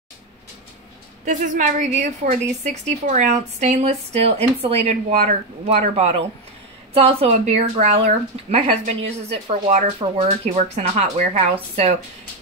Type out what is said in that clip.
This is my review for the 64-ounce stainless steel insulated water bottle. It's also a beer growler. My husband uses it for water for work. He works in a hot warehouse, so